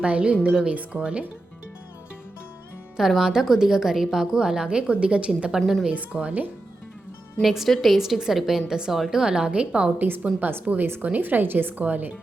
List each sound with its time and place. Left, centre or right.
0.0 s a woman's voice: right
3.2 s a woman's voice: centre
5.5 s a woman's voice: centre
5.9 s a woman's voice: right
7.4 s a woman's voice: centre; by 9.9 s right
10.4 s a woman's voice: right